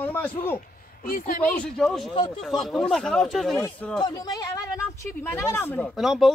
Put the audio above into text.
خانم اش بگو. کو باوش جاوش ساختمون من خراب کردنی. کلمه اول به نام چی بی؟ من نه به نام منه. به نام.